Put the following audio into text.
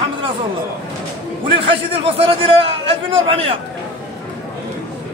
محمد رسول الله. ولي الخشي ديال الفصيله ديال 2400.